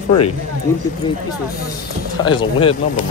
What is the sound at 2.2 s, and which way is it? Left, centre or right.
Speech, centre.